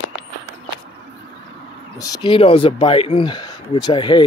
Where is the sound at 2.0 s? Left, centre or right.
Centre.